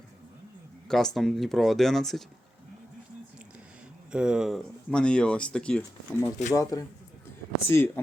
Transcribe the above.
Custom Дніпро 11. У мене є ось такі амортизатори. Ці